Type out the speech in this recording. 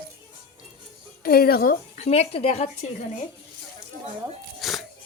এই দেখো, আমি একটা দেখাচ্ছি এখানে, দাঁড়াও।